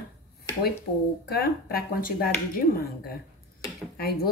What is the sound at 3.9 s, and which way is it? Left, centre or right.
Speech, left.